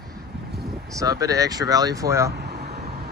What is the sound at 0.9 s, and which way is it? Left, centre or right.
Speech, centre.